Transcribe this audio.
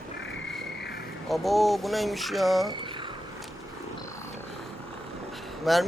Abo, bu neymiş ya? Mermi.